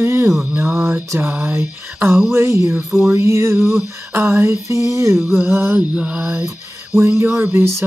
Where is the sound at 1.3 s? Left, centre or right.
Right.